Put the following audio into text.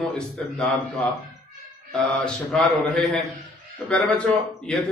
इस्तिबदाद का शिकार हो रहे हैं। तो प्यारे बच्चों, ये थे।